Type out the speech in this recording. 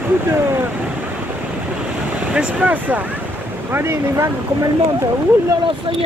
Beaucoup d'espace. Regardez les vagues comme elles montent. Ouh là là, ça y est.